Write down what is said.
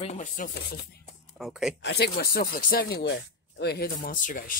Bring my snowflakes with me. Okay. I take my snowflakes everywhere. Wait, hear the monster guy.